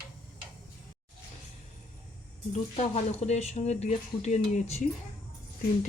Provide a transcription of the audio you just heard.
দুধটা ভালো করে এর সঙ্গে দিয়ে ফুটিয়ে নিয়েছি। 3টে।